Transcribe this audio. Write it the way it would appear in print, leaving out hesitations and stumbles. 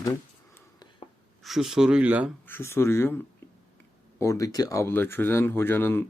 Şu soruyla şu soruyu oradaki abla çözen hocanın.